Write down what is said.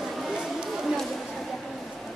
No, yo no sabía.